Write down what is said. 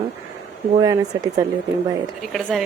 गोळ्या आणण्यासाठी चालली होती मी बाहेर. इकडे झाले.